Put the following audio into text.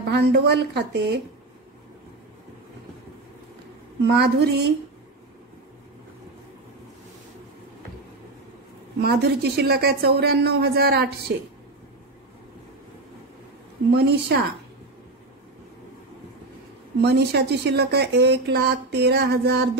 भांडवल खाते. माधुरी, माधुरीची शिल्लक आहे 94,800. मनीषा, मनीषाची शिल्लक आहे 1,13,000.